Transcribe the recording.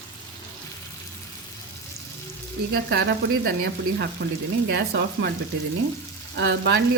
ಈಗ ಖಾರ ಪುಡಿ, ಧನಿಯಾ ಪುಡಿ ಹಾಕ್ಕೊಂಡಿದ್ದೀನಿ. Gas off ಮಾಡಿಬಿಟ್ಟಿದ್ದೀನಿ. ಬಾಣಲಿ.